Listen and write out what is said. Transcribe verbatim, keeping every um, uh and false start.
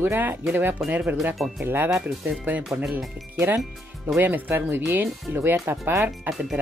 Yo le voy a poner verdura congelada, pero ustedes pueden ponerle la que quieran. Lo voy a mezclar muy bien y lo voy a tapar a temperatura.